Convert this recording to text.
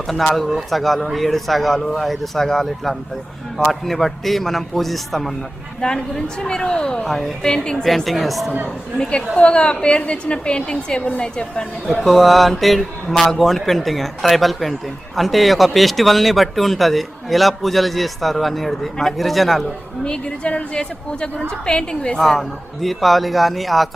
ఒక 4 సగాలు, 7 సగాలు, 5 సగాలు ఇట్లా ఉంటుంది. వాటిని బట్టి మనం పూజిస్తాం అన్నట్టు. దాని గురించి మీరు పెయింటింగ్ పెయింటింగ్ వేస్తున్నాం. మీకు ఎక్కువగా పేరు తెచ్చిన పెయింటింగ్స్ ఏవి ఉన్నాయి చెప్పండి? ఎక్కువ అంటే మా గోండ్ painting, tribal painting. అంటే ఒక ఫెస్టివల్ని బట్టి ఉంటుంది ఎలా పూజలు చేస్తారు అనేది మా గిరిజనాలు. మీ గిరిజనులు చేసే పూజ గురించి పెయింటింగ్ వేశారు. అవును, దీపావళి కానీ.